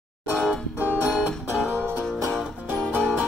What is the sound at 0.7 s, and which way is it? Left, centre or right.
Music, right.